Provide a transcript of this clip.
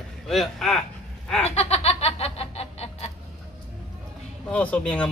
Oye, ah, ah. No, son bien.